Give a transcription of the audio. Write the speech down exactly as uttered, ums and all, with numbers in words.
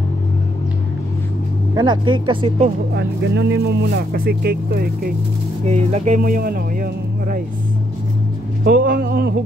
Kana cake kasi to. An- Ganunin mo muna kasi cake to eh, cake. Okay, lagay mo yung ano, yung rice. Oo, ang, ang.